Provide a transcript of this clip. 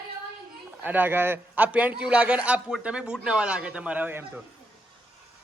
અરે આ પેન્ટ કેવું લાગે ને આ તમે બૂટ નવા લાગે તમારા એમ તો.